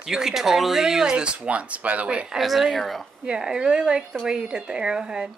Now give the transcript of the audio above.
You could totally use this once, by the way, as an arrow. Yeah, I really like the way you did the arrowhead.